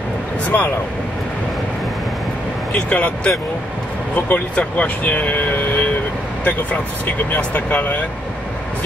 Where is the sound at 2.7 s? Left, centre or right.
Left.